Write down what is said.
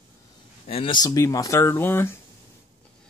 And this will be my third one.